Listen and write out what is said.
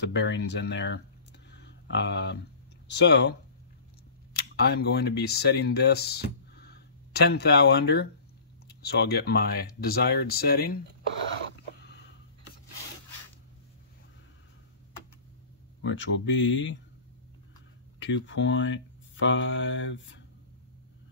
The bearings in there. So I'm going to be setting this 10 thou under, so I'll get my desired setting, which will be 2.5.